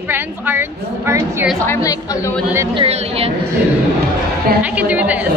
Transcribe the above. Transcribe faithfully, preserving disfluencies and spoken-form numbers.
Friends aren't aren't here, so I'm like alone, literally. I can do this.